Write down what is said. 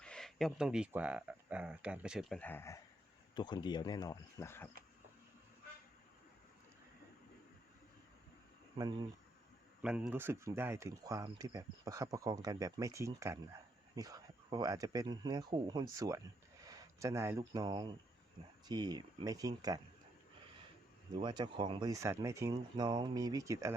ย่อมต้องดีกว่า การเผชิญปัญหา ตัวคนเดียวแน่นอนนะครับ มันรู้สึกได้ถึงความที่แบบประคับประคองกันแบบไม่ทิ้งกันนะมีอาจจะเป็นเนื้อคู่หุ้นส่วน เจ้านายลูกน้อง ที่ไม่ทิ้งกัน หรือว่าเจ้าของบริษัทไม่ทิ้งลูกน้องมีวิกฤตอะไร